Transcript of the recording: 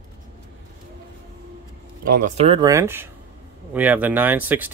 On the third wrench, we have the 9/16